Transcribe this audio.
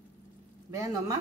Vean nomás.